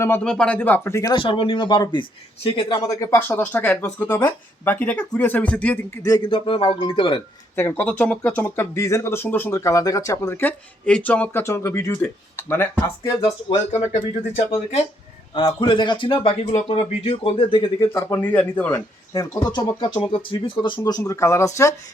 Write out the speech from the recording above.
মাধ্যমে পাঠিয়ে দেবো আপনার ঠিকানা সর্বনিম্ন 12 পিস। সেক্ষেত্রে আমাদেরকে 510 টাকা অ্যাডভান্স করতে হবে, বাকি টাকা কুরিয়ার সার্ভিসে দিয়ে দিয়ে কিন্তু আপনারা মালগুলো নিতে পারেন। দেখেন কত চমৎকার চমৎকার ডিজাইন, কত সুন্দর সুন্দর কালার দেখাচ্ছি আপনাদেরকে এই চমৎকার চমৎকার ভিডিওতে। মানে আজকে জাস্ট welcome একটা ভিডিও দিচ্ছি আপনাদেরকে, খুলে দেখাচ্ছি না, বাকিগুলো আপনারা ভিডিও কল দিয়ে দেখে দেখে তারপর নিয়ে নিতে পারবেন। দেখেন কত চমৎকার চমৎকার থ্রি পিস, কত সুন্দর সুন্দর কালার আসছে।